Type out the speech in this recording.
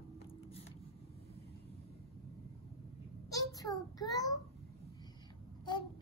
It will grow and